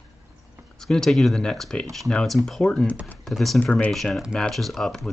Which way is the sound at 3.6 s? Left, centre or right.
Left.